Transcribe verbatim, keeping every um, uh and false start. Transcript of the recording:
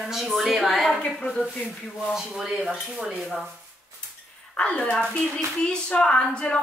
Ci voleva, eh. Qualche prodotto in più. Ci voleva, ci voleva. Allora, birrificio Angelo.